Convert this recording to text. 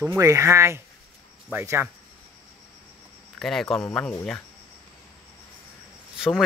Số 12 700. Cái này còn một mắt ngủ nhá. Số